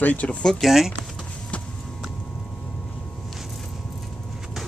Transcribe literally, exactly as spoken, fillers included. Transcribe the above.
Straight to the foot gang.